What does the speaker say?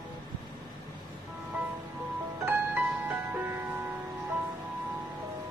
(no speech)